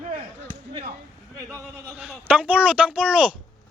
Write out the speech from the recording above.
땅볼로, 땅볼로.